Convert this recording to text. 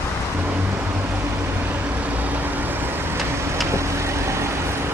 (no speech)